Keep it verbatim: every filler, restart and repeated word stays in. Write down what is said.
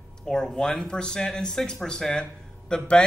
or one percent and six percent, the bank